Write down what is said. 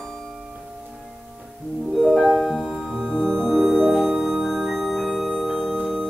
(no speech)